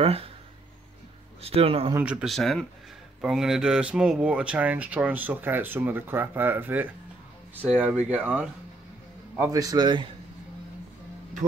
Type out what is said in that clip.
Still not 100%, but I'm going to do a small water change, try and suck out some of the crap out of it, see how we get on. Obviously, put